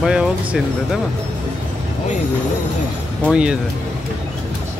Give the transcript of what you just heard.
Bayağı oldu senin de, değil mi? 17 yıldır buradayım. 17.